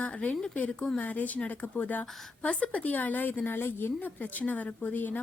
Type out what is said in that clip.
ரெண்டு பேருக்கும் மேரேஜ் நடக்க போதா? பசுபதியால இதனால என்ன பிரச்சனை வரப்போகுது? ஏன்னா